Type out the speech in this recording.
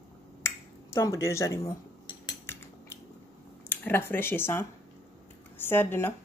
Tombe des animaux, rafraîchissant, sedd na.